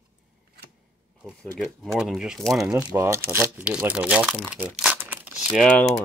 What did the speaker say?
Hopefully get more than just one in this box. I'd like to get like a welcome to Seattle.